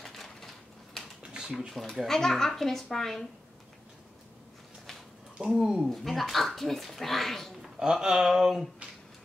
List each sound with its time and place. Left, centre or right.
0.0 s a sound: centre
1.2 s a sound: centre
1.7 s speech: centre
5.4 s speech: right
5.9 s speech: centre
7.8 s speech: centre